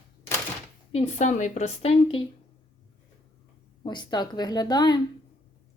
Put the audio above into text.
Він самий простенький. Ось так виглядає.